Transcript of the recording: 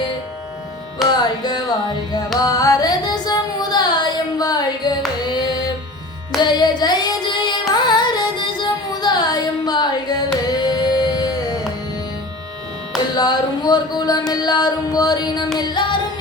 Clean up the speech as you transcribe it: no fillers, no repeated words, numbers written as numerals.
வாழ்க வாழ்க பாரத சமுதாயம் வாழ்கவே. ஜெய ஜெய ஜெய பாரத சமுதாயம் வாழ்கவே. எல்லாரும் ஓர் குலம், எல்லாரும் ஓர் இனம், எல்லாரும்.